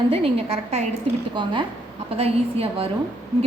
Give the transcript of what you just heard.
வந்து நீங்கள் கரெக்டாக எடுத்து விட்டுக்கோங்க, அப்போ தான் ஈஸியாக வரும். இங்கே.